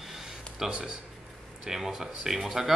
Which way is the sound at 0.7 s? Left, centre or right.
Right.